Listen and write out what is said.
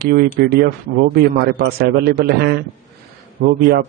की हुई PDF वो भी हमारे पास अवेलेबल हैं, वो भी आप।